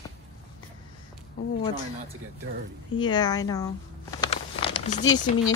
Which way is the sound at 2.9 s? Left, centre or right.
Centre.